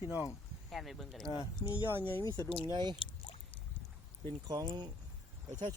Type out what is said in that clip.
พี่น้อง แค่ไปเบิ่งกันเลย มีย่อใหญ่มีสะดุ้งใหญ่ เป็นของ ประชาชน